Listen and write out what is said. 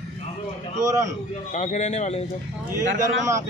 तोरण। कहाँ के रहने वाले हैं सर? ये दरगमा।